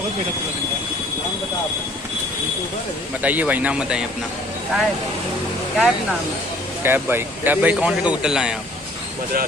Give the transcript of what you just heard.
बताइए भाई, नाम बताइए अपना। कैब नाम है। कैब भाई, कैब भाई कौन से कबूतर लाए हैं आप? मद्रास।